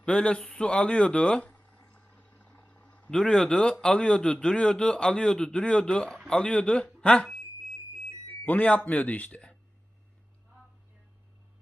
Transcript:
Böyle su alıyordu. Duruyordu, alıyordu, duruyordu, alıyordu, duruyordu, alıyordu. Heh. Bunu yapmıyordu işte.